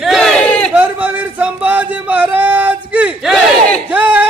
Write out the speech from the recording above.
Dharmaveer Sambhaji Maharaj की जय.